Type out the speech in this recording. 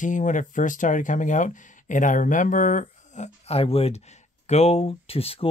When it first started coming out, and I remember I would go to school.